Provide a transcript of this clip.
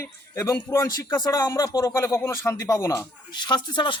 এবং পুরাণ শিক্ষা ছাড়া আমরা পরকালে কখনো শান্তি পাবো না। শাস্তি ছাড়া।